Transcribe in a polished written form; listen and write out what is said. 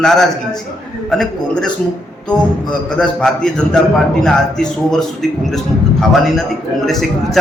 નારાજગી છે અને કોંગ્રેસ મુક્ત તો કદાચ ભારતીય જનતા પાર્ટીના આજથી 100 વર્ષ સુધી કોંગ્રેસ મુક્ત થવાની નથી. કોંગ્રેસ એક વિચાર.